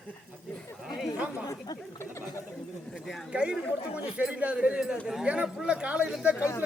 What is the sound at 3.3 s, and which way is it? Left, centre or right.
Speech, centre.